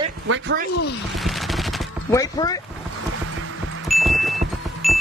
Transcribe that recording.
Wait for it. Wait for it.